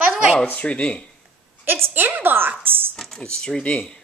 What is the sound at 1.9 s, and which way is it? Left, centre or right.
Speech, right.